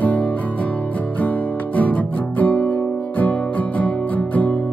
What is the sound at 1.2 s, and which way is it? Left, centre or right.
Guitar, left.